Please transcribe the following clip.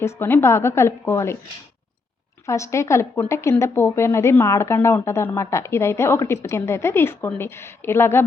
వేసుకొని బాగా కలుపుకోవాలి. ఫస్టే కలుపుకుంటే కింద పోపు అనేది మాడకుండా ఉంటుంది అనమాట. ఇదైతే ఒక టిప్ కింద అయితే తీసుకోండి. ఇలాగా.